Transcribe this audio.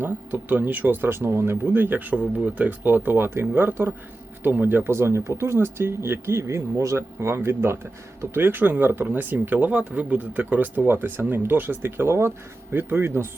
Тобто нічого страшного не буде, якщо ви будете експлуатувати інвертор в тому діапазоні потужності, який він може вам віддати. Тобто, якщо інвертор на 7 кВт, ви будете користуватися ним до 6 кВт, відповідно.